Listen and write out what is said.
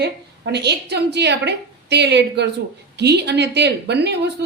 અને 1 ચમચી આપણે તેલ એડ કરશું. ઘી અને તેલ બંને વસ્તુ.